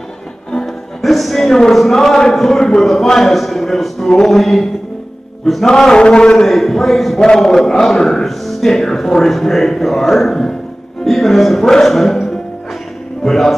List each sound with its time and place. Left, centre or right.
0.5 s speech: centre
5.7 s a man's voice: centre
6.4 s a man's voice: centre